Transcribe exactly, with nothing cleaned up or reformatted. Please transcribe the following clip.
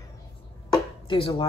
There's a lot.